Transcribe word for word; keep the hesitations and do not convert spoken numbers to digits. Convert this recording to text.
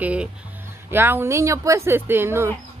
Que ya un niño pues este no.